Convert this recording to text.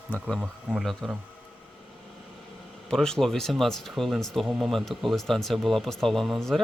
На клемах акумулятора. Пройшло 18 хвилин з того моменту, коли станція була поставлена на зарядку.